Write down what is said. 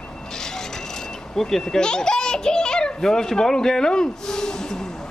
Por quê? Você quer Nem ganha dinheiro. Jogar futebol não ganha, não?